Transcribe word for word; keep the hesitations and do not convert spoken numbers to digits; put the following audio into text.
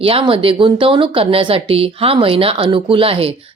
यामध्ये गुंतवणूक करण्यासाठी हा महिना अनुकूल आहे.